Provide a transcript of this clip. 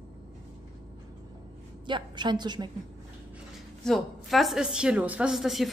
Ja, scheint zu schmecken. So, was ist hier los? Was ist das hier